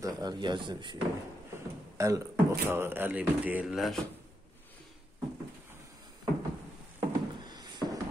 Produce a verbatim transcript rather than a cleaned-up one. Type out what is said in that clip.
Da əl gəzin şey, əl otağı, əl evi deyirlər.